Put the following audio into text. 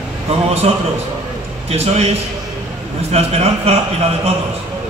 Como vosotros, que sois nuestra esperanza y la de todos.